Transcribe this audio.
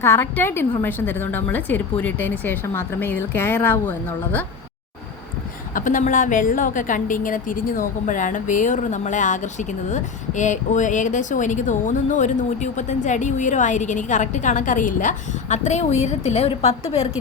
കറക്റ്റായിട്ട് ഇൻഫർമേഷൻ തരുന്നുണ്ട്. നമ്മൾ ചെരുപ്പൂരിട്ടതിന് ശേഷം മാത്രമേ ഇതിൽ കയറാവൂ എന്നുള്ളത്. അപ്പം നമ്മൾ ആ വെള്ളമൊക്കെ കണ്ട് ഇങ്ങനെ തിരിഞ്ഞു നോക്കുമ്പോഴാണ് വേറൊരു നമ്മളെ ആകർഷിക്കുന്നത്. ഏകദേശം എനിക്ക് തോന്നുന്നു ഒരു 135 അടി ഉയരമായിരിക്കും, എനിക്ക് കറക്റ്റ് കണക്കറിയില്ല. അത്രയും ഉയരത്തിൽ ഒരു 10 പേർക്ക്.